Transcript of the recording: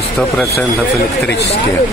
100% электрические.